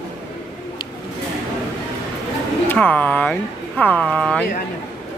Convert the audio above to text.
Hi. Hi.